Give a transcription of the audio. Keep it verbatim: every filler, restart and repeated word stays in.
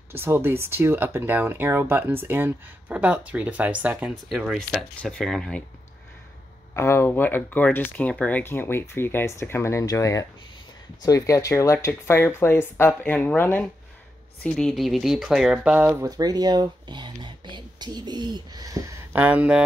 Just hold these two up and down arrow buttons in for about three to five seconds. It'll reset to Fahrenheit. Oh, what a gorgeous camper. I can't wait for you guys to come and enjoy it. So we've got your electric fireplace up and running. C D, D V D player above with radio, and that big T V. On the